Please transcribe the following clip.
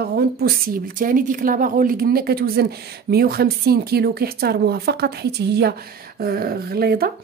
Baronne possible. تاني ديك la baronne اللي قلنا كتوزن 150 كيلو كيحترموها فقط حيت هي غليظة.